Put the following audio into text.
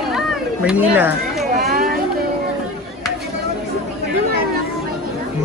Maynila.